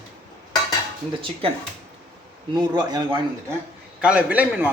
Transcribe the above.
இந்த சிக்கன் 100 ரூவா எனக்கு வாங்கிட்டு வந்துட்டேன். காலை விலை மீன்.